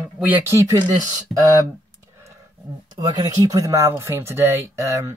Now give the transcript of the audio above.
We are keeping this, we're going to keep with the Marvel theme today.